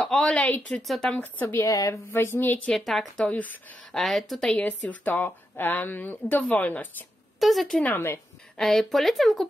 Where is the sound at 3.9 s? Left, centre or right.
Centre.